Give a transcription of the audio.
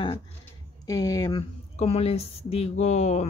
como les digo,